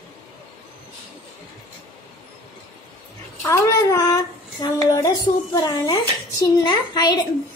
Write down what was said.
அவ்வளோதான், நம்மளோட சூப்பரான சின்ன ஹைட்.